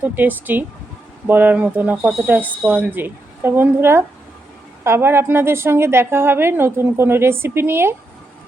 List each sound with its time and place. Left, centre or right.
0.0 s a woman's voice: right
2.0 s speech: centre
2.2 s a woman's voice: right